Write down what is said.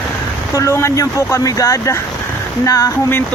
Tulungan niyo po kami, God, na huminto.